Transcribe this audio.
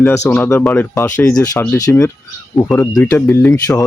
আছে, ওনাদের বাড়ির পাশেই যে 7 ডিসিমের উপরে দুইটা বিল্ডিং সহ।